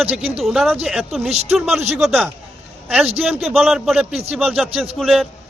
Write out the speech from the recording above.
আছে, কিন্তু ওনারা যে এত নিষ্ঠুর মানসিকতা, এসডিএমকে বলার পরে প্রিন্সিপাল যাচ্ছেন স্কুলের।